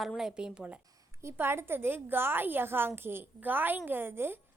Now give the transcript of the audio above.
நார்மலாக எப்பயும் போல். இப்போ அடுத்தது காய் யகாங்கே. காய்ங்கிறது.